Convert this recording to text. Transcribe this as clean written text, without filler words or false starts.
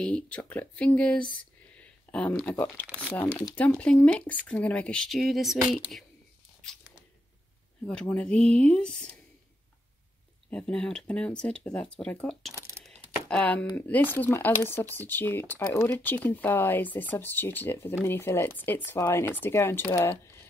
Chocolate fingers. I got some dumpling mix because I'm going to make a stew this week. I got one of these. I never know how to pronounce it, but that's what I got. This was my other substitute. I ordered chicken thighs. They substituted it for the mini fillets. It's fine. It's to go into a